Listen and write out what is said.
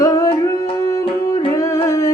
Murari.